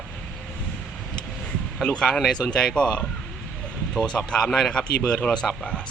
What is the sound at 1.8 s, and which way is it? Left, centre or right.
Speech, centre.